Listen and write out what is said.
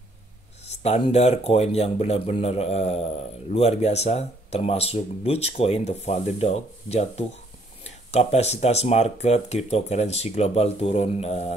Standar koin yang benar-benar luar biasa, termasuk Dogecoin, the father dog, jatuh. Kapasitas market cryptocurrency global turun.